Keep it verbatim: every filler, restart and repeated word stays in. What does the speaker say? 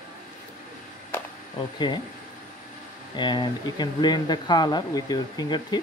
Okay, and you can blend the color with your fingertip.